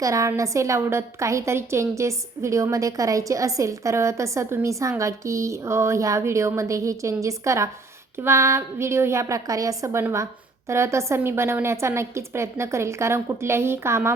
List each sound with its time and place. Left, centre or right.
0.0 s a woman's voice: right
10.0 s a woman's voice: right